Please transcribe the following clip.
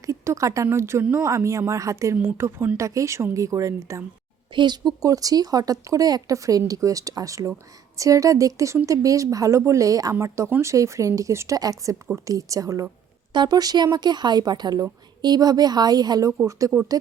একাকিত্ব কাটানোর জন্য আমি আমার হাতের মুঠো ফোনটাকেই সঙ্গী করে নিতাম। ফেসবুক করছি, হঠাৎ করে একটা ফ্রেন্ড রিকোয়েস্ট আসলো। ছেলেটা দেখতে শুনতে বেশ ভালো বলে আমার তখন সেই ফ্রেন্ড রিকোয়েস্টটা অ্যাকসেপ্ট করতে ইচ্ছা হলো। তারপর সে আমাকে হাই পাঠালো। এইভাবে হাই হ্যালো করতে করতে।